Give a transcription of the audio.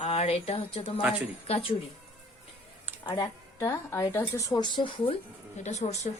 আর এটা হচ্ছে তোমার কাচুরি। আর একটা, আর এটা হচ্ছে সর্ষে ফুল, এটা সর্ষে।